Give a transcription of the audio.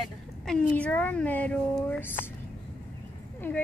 And these are our medals.